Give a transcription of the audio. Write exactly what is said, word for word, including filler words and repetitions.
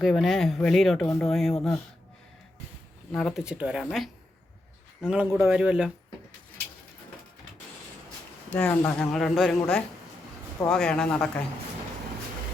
ഇവനെ വെളിയിലോട്ട് കൊണ്ടുപോയി ഒന്ന് നടത്തിച്ചിട്ട് വരാമേ. നിങ്ങളും കൂടെ വരുമല്ലോ. ഇതേ കണ്ടോ, ഞങ്ങൾ രണ്ടുപേരും കൂടെ പോവുകയാണ് നടക്കാൻ.